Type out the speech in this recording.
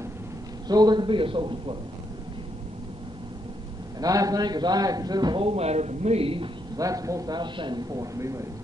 So there could be a social club. And I think, as I consider the whole matter, to me, that's the most outstanding point to be made.